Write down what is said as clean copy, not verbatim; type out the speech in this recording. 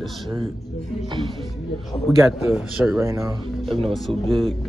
The shirt. We got the shirt right now, even though it's too big.